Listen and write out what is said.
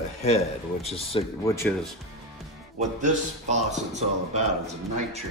Head, which is what this faucet's all about, is a night.